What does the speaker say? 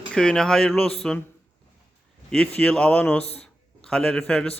Köyüne hayırlı olsun. If yıl Avanos kaloriferli.